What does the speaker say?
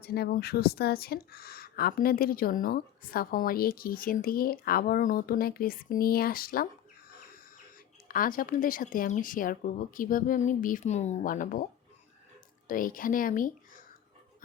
আছেন এবং সুস্থ আছেন। আপনাদের জন্য সাফা মারিয়া কিচেন থেকে আবারও নতুন এক রেসিপি নিয়ে আসলাম। আজ আপনাদের সাথে আমি শেয়ার করব কিভাবে আমি বিফ মোমো বানাবো। তো এখানে আমি